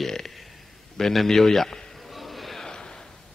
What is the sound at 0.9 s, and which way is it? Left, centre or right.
Speech, centre.